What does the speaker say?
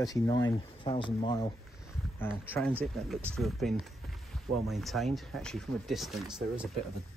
39,000 mile Transit that looks to have been well maintained. Actually, from a distance, there is a bit of a